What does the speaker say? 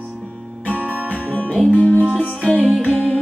But maybe we should stay here.